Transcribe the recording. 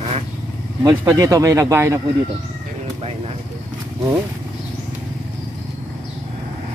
Ha? Umalis pa dito, may nagbahay na po dito. May nagbahay na. Oo.